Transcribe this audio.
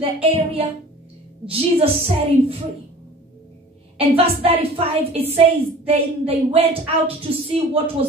The area, Jesus set him free. And verse 35, it says, then they went out to see what was